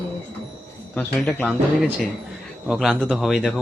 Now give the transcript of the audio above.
তোমার শরীরটা ক্লান্ত হয়ে গেছে? ও ক্লান্ত তো হবেই, দেখো।